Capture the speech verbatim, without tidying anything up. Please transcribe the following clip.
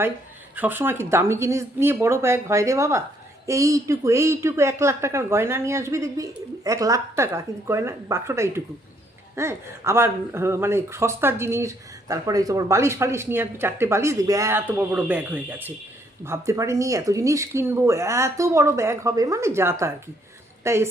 সবসময় কি দামি জিনিস নিয়ে বড় ব্যাগ হয় রে বাবা? এইটুকু এইটুকু এক লাখ টাকার গয়না নিয়ে আসবি, দেখবি এক লাখ টাকা, কিন্তু গয়না বাক্সটা এইটুকু। হ্যাঁ, আবার মানে সস্তার জিনিস, তারপরে তোমার বালিশ ফালিশ নিয়ে আসবি, চারটে বালিশ দেখবি এত বড় বড় ব্যাগ হয়ে গেছে। ভাবতে পারিনি এত জিনিস কিনবো, এত বড় ব্যাগ হবে, মানে যা তা আর কি। তাই।